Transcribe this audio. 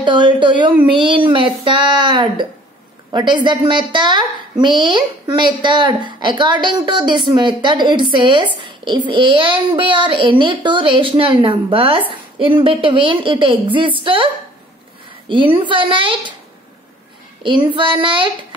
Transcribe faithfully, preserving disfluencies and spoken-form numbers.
Told to you mean method. What is that method? Mean method. According to this method, it says if A and B are any two rational numbers, in between it exists infinite, infinite.